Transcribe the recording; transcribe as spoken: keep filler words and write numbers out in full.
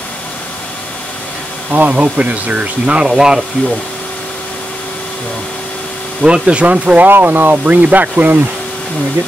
All I'm hoping is there's not a lot of fuel. So we'll let this run for a while, and I'll bring you back when I'm when I get